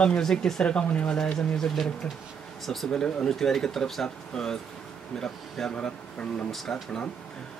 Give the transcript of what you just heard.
Music किस तरह का होने वाला है as a music director? सबसे पहले अनुज तिवारी की तरफ से आप मेरा प्यार भरा नमस्कार, प्रणाम।